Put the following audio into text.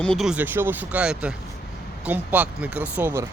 Тому, друзі, якщо ви шукаєте компактний кросовер.